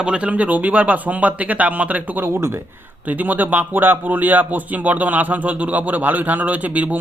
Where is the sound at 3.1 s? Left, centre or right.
Right.